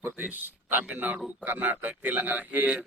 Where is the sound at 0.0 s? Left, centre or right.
Right.